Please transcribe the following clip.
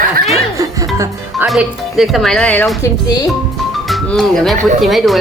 เอาเด็กเด็กสมัยไหนลองชิมสิ เดี๋ยวแม่พุทธชิมให้ดู.